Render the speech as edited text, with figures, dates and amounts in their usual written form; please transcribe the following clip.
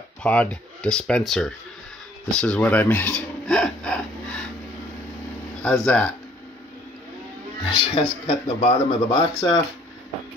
Pod dispenser. This is what I made. How's that? I just cut the bottom of the box off.